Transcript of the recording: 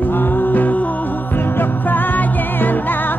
You're crying now.